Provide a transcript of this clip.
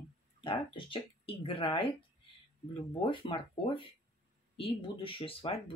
Да? То есть человек играет в любовь, морковь и будущую свадьбу.